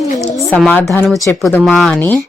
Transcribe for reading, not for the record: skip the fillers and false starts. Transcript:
సమాధానము చెప్పుదుమా అని.